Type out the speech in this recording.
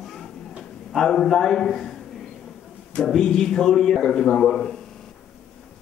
I would like the BG third year faculty member.